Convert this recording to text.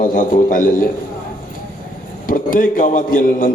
हात होत आलेले. प्रत्येक गावात गेल्यानंतर.